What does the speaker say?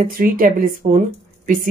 3 table spoon पिसी।